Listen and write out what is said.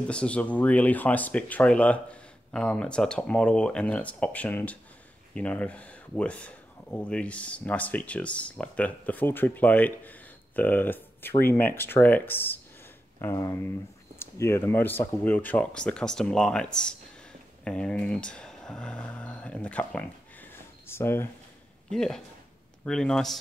This is a really high spec trailer. It's our top model, and then it's optioned, you know, with all these nice features like the full tread plate, the 3 Maxtrax, yeah, the motorcycle wheel chocks, the custom lights, and the coupling. So yeah, really nice.